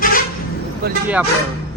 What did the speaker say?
ઉપર જઈએ આપણે હવે.